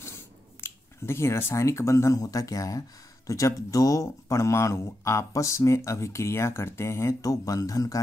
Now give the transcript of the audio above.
देखिए, रासायनिक बंधन होता क्या है, तो जब दो परमाणु आपस में अभिक्रिया करते हैं तो बंधन का